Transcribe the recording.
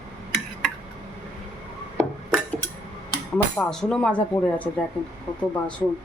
আমার বাসনও মাজা পড়ে আছে, দেখেন কত বাসন।